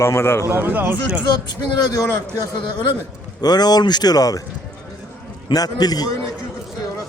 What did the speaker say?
Ahmet abi. Kuzu 360 bin lira diyorlar piyasada, öyle mi? Öyle olmuş diyor abi. Net bilgi. Koyun 240 diyorlar.